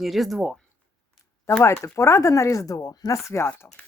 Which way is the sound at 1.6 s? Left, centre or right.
Left.